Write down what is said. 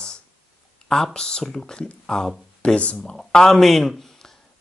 Absolutely abysmal. I mean,